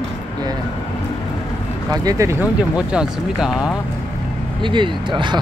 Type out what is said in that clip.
예, 가게들이 해운대 못지 않습니다. 이게.